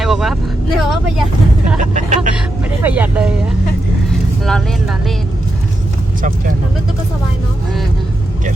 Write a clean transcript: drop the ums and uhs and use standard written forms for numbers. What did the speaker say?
บอกว่า เนี่ยว่าประหยัด ไม่ได้ประหยัดเลยอะล้อเล่นล้อเล่น ชอบแก้ รถตุ๊กก็สบายเนาะ เออ